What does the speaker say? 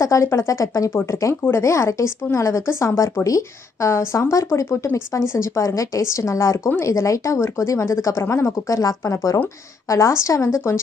தக்காளி பழத்தை கட் பண்ணி போட்டிருக்கேன். கூடவே அரை டீஸ்பூன் அளவுக்கு சாம்பார் பொடி. சாம்பார் பொடி போட்டு மிக்ஸ் பண்ணி செஞ்சு பாருங்கள், டேஸ்ட் நல்லாயிருக்கும். இது லைட்டாக ஒரு கொதி வந்ததுக்கப்புறமா நம்ம குக்கர் லாக் பண்ண போகிறோம். லாஸ்ட்டாக வந்து கொஞ்சம்.